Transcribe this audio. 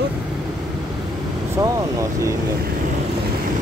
Sono sini.